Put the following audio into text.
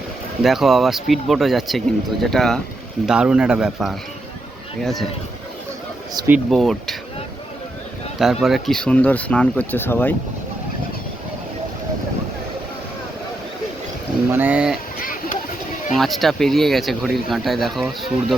দেখো আবার স্পিড বোটও যাচ্ছে কিন্তু, যেটা দারুণ একটা ব্যাপার, ঠিক আছে, স্পিড বোট। তারপরে কি সুন্দর স্নান করছে সবাই। মানে 5টা পেরিয়ে গেছে ঘড়ির কাঁটায়। দেখো সূর্য।